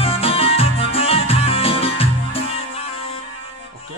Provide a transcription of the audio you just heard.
Okay.